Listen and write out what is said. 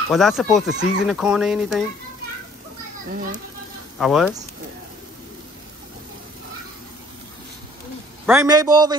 Was I supposed to season the corn or anything? Mm-hmm. I was? Bring Mabel over